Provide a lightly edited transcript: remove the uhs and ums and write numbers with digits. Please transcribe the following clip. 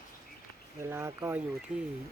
เวลาก็อยู่ที่